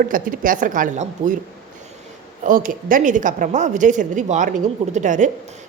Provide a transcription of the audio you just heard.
கத்திட்டு பேசுகிற காலெல்லாம் போயிடும். ஓகே, தென் இதுக்கப்புறமா விஜய் சேதுபதி வார்னிங்கும் கொடுத்துட்டாரு.